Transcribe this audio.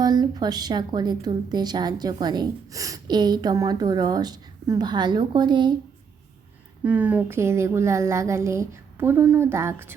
ফর্সা করে তুলতে সাহায্য করে। এই টমেটো রস ভালো করে মুখে রেগুলার লাগালে পুরনো দাগ।